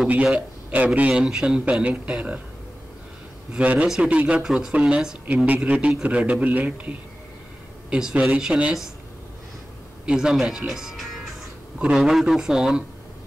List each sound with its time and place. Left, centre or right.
0.1 s a man's voice: centre
3.5 s a man's voice: centre
10.0 s speech: centre